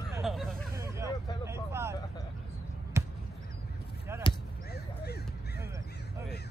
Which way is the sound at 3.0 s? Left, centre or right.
Centre.